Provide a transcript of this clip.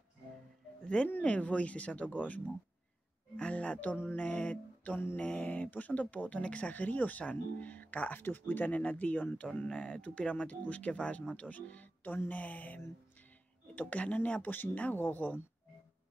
Δεν βοήθησαν τον κόσμο, αλλά πώς να το πω, τον εξαγρίωσαν αυτούς που ήταν εναντίον του πειραματικού σκευάσματος. Τον κάνανε αποσυνάγωγο.